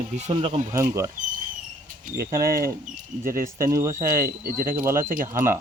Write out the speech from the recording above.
ভীষণ রকম ভয়ঙ্কর। এখানে যেটা স্থানীয় ভাষায় যেটাকে বলা হচ্ছে কি হানা।